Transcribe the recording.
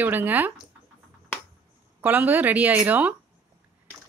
விடுங்க. குழம்பு ரெடி ஆயிரும்.